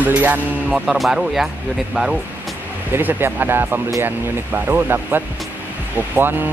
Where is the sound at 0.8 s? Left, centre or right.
Centre.